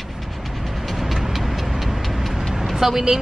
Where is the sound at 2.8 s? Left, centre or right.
Centre.